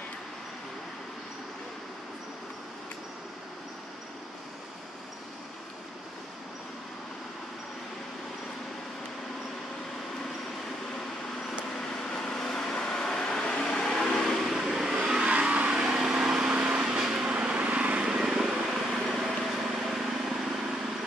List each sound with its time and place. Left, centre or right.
12.1 s vehicle: centre
14.4 s vehicle: centre
15.1 s vehicle: right
16.0 s a sound: centre
16.5 s vehicle: right
18.2 s vehicle: centre